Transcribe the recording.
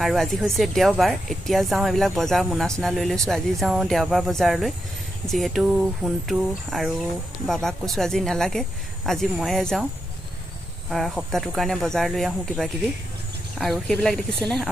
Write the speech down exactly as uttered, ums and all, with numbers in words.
আৰু আজি হৈছে দেওবাৰ। এতিয়া যাওঁ এইবিলাক বজাৰ মোনা চোনা লৈ লৈছোঁ। আজি যাওঁ দেওবাৰ বজাৰলৈ, যিহেতু সোণটো আৰু বাবাক কৈছোঁ আজি নালাগে, আজি ময়ে যাওঁ, সপ্তাহটোৰ কাৰণে বজাৰ লৈ আহোঁ কিবা কিবি। আৰু সেইবিলাক দেখিছেনে?